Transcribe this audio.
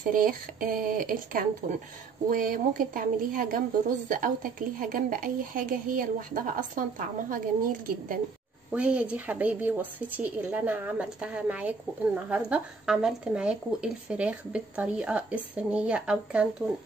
فراخ الكانتون، وممكن تعمليها جنب رز أو تاكليها جنب اي حاجة، هي لوحدها أصلا طعمها جميل جدا. وهي دي حبايبي وصفتي اللي أنا عملتها معاكم النهارده. عملت معاكم الفراخ بالطريقة الصينية أو كانتون.